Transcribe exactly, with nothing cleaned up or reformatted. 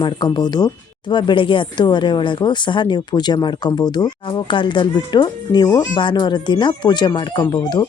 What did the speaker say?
ಮಾಡ್ಕೊಬೋದು. ಅಥವಾ ಬೆಳಗ್ಗೆ ಹತ್ತುವರೆ ಒಳಗೂ ಸಹ ನೀವು ಪೂಜೆ ಮಾಡ್ಕೊಬೋದು. ರಾಹುಕಾಲದಲ್ಲಿ ಬಿಟ್ಟು ನೀವು ಭಾನುವಾರದ ದಿನ ಪೂಜೆ ಮಾಡ್ಕೊಬೋದು.